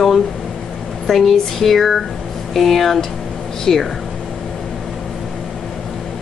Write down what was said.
Thingies here and here.